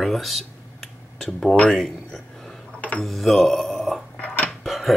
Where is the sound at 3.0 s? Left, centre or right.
Centre.